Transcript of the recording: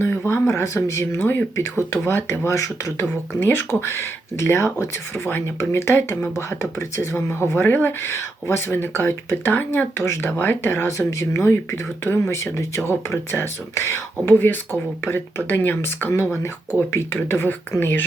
Вам разом зі мною підготувати вашу трудову книжку для оцифрування. Пам'ятаєте, ми багато про це з вами говорили, у вас виникають питання, тож давайте разом зі мною підготуємося до цього процесу. Обов'язково перед поданням сканованих копій трудових книжок.